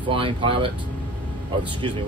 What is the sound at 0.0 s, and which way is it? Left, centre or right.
Speech, centre.